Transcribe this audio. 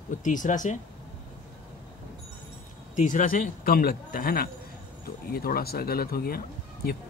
वो तीसरा से कम लगता है ना। तो ये थोड़ा सा गलत हो गया, ये।